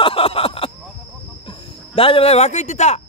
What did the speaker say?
大丈夫だよ、枠いってた。